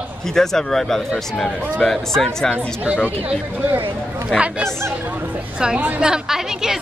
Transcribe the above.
He does have a right by the First Amendment, but at the same time, he's provoking people. And I think his